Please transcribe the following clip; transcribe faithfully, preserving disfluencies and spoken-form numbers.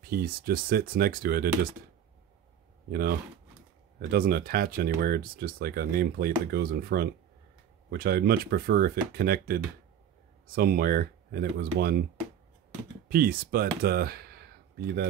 piece just sits next to it. It just, you know, it doesn't attach anywhere. It's just like a nameplate that goes in front, which I'd much prefer if it connected somewhere and it was one piece, but uh, be that.